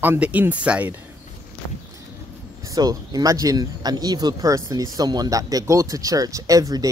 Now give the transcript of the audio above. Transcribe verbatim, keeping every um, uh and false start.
On the inside. So imagine an evil person is someone that they go to church every day.